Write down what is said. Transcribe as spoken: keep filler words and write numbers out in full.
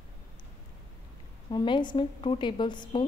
और मैं इसमें to table spoon.